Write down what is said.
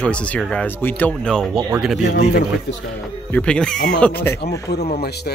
Choices here, guys. We don't know what we're going to be leaving with. This guy up. You're picking? Okay. I'm gonna put him on my stash.